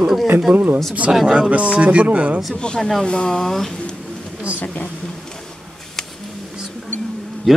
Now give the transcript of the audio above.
Handphone dulu, Mas. Handphone dulu, Mas. Subhanallah. Hati-hati.